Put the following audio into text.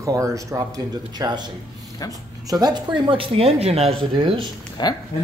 Car is dropped into the chassis. Okay. So that's pretty much the engine as it is. Okay. And